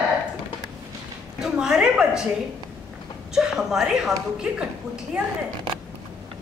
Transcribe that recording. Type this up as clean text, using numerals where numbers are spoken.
तुम्हारे बच्चे जो हमारे हाथों की कठपुतलियां हैं।